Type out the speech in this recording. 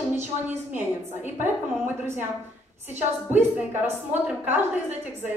Ничего не изменится. И поэтому мы, друзья, сейчас быстренько рассмотрим каждое из этих заявлений.